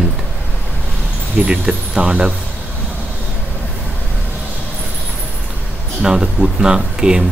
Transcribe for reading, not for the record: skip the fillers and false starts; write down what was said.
He did the Tandav. Now the Putna came.